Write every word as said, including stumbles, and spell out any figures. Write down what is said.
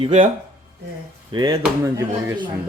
이거야? 네. 왜 덮는지 모르겠습니다.